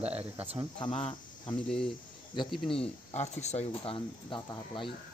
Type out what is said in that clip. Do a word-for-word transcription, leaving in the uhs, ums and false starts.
आइरहेका छौँ। थामा हामीले जति पनि आर्थिक सहयोगदान दाताहरूलाई।